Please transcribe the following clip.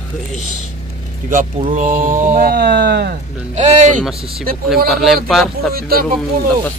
30 loh. Dan masih sibuk lempar-lempar tapi belum dapat.